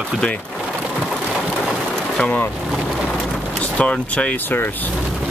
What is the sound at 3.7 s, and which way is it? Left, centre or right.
Speech, left.